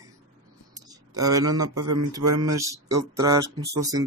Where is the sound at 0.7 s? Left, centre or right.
Centre.